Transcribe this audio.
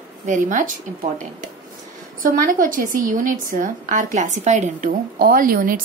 Very much important. So మనకు వచ్చేసి units are classified into all units.